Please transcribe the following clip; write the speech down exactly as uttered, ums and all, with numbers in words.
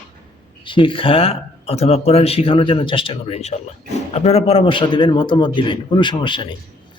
শিক্ষা অথবা কোরআন শেখানোর জন্য চেষ্টা করবেন ইনশাল্লাহ। আপনারা পরামর্শ দিবেন, মতামত দিবেন, কোনো সমস্যা নেই।